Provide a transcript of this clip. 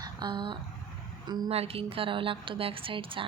Marking करावा लागतो back साईडचा.